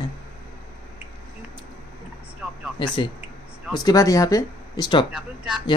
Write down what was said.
ऐसे। उसके बाद यहाँ पे स्टॉप।